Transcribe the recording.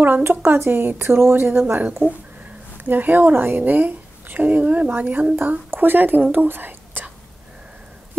볼 안쪽까지 들어오지는 말고 그냥 헤어라인에 쉐딩을 많이 한다. 코 쉐딩도 살짝.